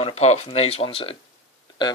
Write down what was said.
Apart from these ones that are